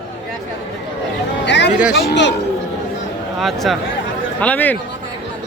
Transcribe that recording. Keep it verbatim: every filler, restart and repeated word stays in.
বিরাশি। আচ্ছা আলামিন।